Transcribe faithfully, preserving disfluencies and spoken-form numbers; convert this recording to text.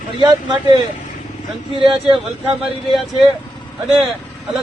ફરિયાદ માટે ઝંખી રહ્યા છે, વલખા મારી રહ્યા છે અને અલગ.